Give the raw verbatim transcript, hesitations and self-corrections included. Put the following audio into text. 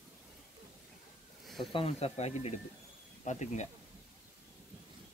Performance of packet எடுப்பு பார்த்துக்குங்க.